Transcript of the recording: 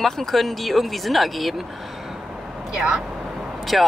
Machen können, die irgendwie Sinn ergeben. Ja. Tja.